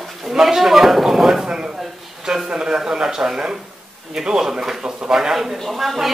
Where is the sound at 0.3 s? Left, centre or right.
Centre.